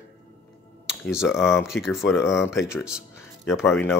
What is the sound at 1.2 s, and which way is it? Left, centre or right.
Speech, centre.